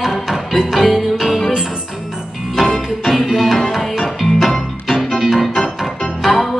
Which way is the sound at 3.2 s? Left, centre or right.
Centre.